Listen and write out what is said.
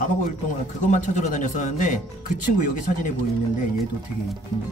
4박 5일 동안 그것만 찾으러 다녔었는데 그 친구 여기 사진에 보이는데 얘도 되게 이쁩니다.